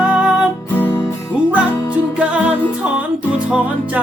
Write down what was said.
ก รักจนเกินถอนตัวถอนใจ